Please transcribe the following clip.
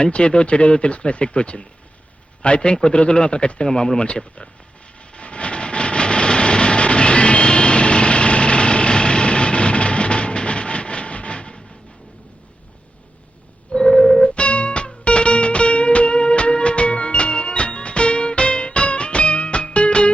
మంచి ఏదో చెడేదో తెలుసుకునే శక్తి వచ్చింది. I think కొద్ది రోజుల్లో అతను ఖచ్చితంగా మామూలు మనిషి అయిపోతాడు.